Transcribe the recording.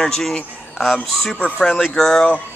Energy, super friendly girl.